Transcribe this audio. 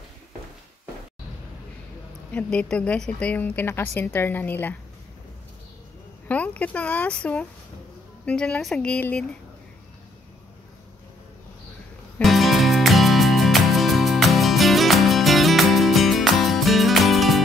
At dito guys, ito yung pinaka-center na nila. Oh, cute ng aso. Nandiyan lang sa gilid.